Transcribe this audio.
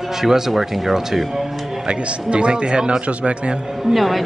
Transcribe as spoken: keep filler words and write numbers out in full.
She was a working girl too. I guess, do you think they had nachos back then? No, I